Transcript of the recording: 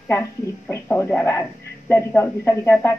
kasih persaudaraan. Jadi kalau bisa dikatakan